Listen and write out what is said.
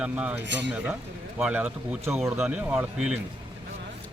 అన్న ఇదం మీద వాళ్ళు ఎదట కూర్చోకూడదని వాళ్ళ ఫీలింగ్.